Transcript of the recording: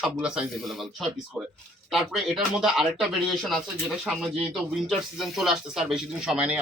সবগুলো size available, 6 piece করে। তারপরে এটার মধ্যে আরেকটা ভেরিয়েশন আছে, যেটা সামনে যেহেতু উইন্টার সিজন চলে আসতেছে, আর বেশি দিন সময় নেই।